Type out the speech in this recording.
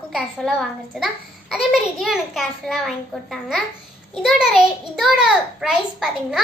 கேஷுவலாக வாங்குறது தான். அதே மாதிரி இதையும் எனக்கு கேஷுவலாக வாங்கி கொடுத்தாங்க. இதோட ப்ரைஸ் பார்த்தீங்கன்னா.